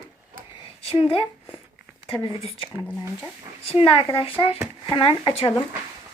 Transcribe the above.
Şimdi tabii virüs çıkmadan önce. Şimdi arkadaşlar, hemen açalım.